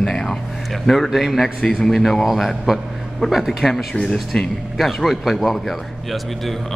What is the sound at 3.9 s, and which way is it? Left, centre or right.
Speech, centre.